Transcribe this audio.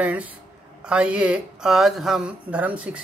Friends, आइए आज हम धर्म शिक्षा।